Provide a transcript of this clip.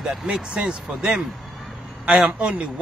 That makes sense for them. I am only.